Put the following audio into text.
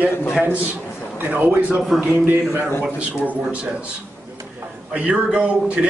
Get intense and always up for game day no matter what the scoreboard says. A year ago today,